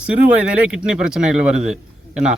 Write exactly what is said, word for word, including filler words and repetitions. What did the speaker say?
சிறு வயதிலே கிட்னி பிரச்சனைகள் வருது. ஏன்னா.